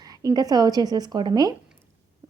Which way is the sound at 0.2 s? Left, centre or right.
Right.